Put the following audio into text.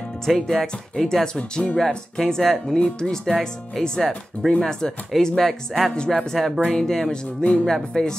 And take dacks, 8 dats with G-raps, Canes at, we need 3 stacks, ASAP. Bring Master Ace back, cause half these rappers have brain damage. And lean rapper face.